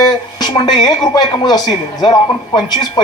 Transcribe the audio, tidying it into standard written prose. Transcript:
पुरुष मंडळी 1 रुपये कमवत असतील, जर आपण 25.